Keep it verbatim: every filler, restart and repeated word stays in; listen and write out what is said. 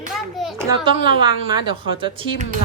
เราต้องระวังนะ เดี๋ยวเขาจะทิ่ม